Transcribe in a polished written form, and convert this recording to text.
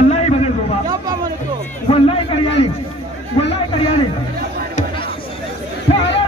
Wallahi ba zai zo ba. Wallahi ƙarya ne. Wallahi ƙarya ne.